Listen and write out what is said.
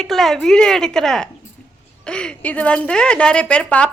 எடுக்கல, வீடியோ எடுக்கிறேன். இது வந்து நிறைய பேர்.